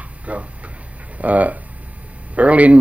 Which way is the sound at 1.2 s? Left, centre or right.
Right.